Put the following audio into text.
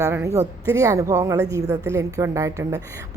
എനിക്ക് ഒത്തിരി അനുഭവങ്ങൾ ജീവിതത്തിൽ എനിക്കുണ്ടായിട്ടുണ്ട്.